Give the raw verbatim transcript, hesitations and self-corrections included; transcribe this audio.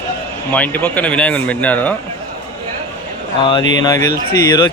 మా ఇంటి పక్కన వినాయకుని పెట్టినారు. అది నాకు తెలిసి ఈరోజు.